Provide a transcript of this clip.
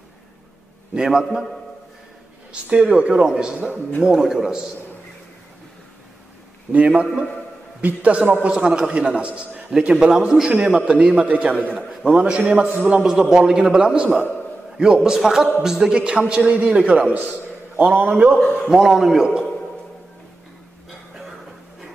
Ne'matmi? Stereo ko'ra olmaysizda, mono ko'rasiz. Ne'matmi? Bittasini olib qo'ysa qanaqa qiynalasiz. Lekin bilamizmi shu ne'matda ne'mat ekanligini? Va mana shu ne'mat siz bilan bizda borligini bilamizmi? Yo'q, biz faqat bizdagi kamchilikni ko'ramiz. Ononim yo'q, mononim yo'q.